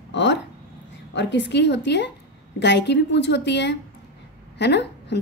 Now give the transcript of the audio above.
और किसकी होती है? गाय की भी पूंछ होती है, है ना। हम।